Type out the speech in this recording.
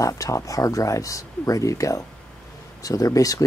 Laptop hard drives ready to go. So they're basically